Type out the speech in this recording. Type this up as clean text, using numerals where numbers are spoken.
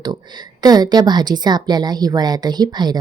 तर त्या भाजीचा आपल्याला हिवाळ्यातही फायदा.